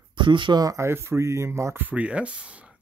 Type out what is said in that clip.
Prusa i3 Mark IIIs.